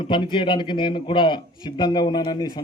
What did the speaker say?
పనిచేయడానికి నేను కూడా సిద్ధంగా ఉన్నానని.